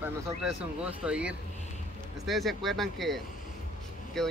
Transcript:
Para nosotros es un gusto ir. Ustedes se acuerdan que